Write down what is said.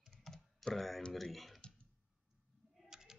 primary.